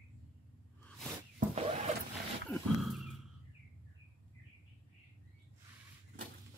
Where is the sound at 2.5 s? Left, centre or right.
Centre.